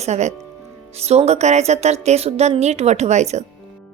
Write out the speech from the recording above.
असाव्यात. सोंग करायचं तर ते सुद्धा नीट वठवायचं.